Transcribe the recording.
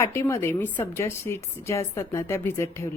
वाटीमध्ये मी सब्जा seeds ज्या असतात ना, त्या भिजत ठेवल्या.